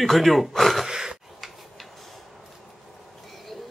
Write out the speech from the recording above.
完了。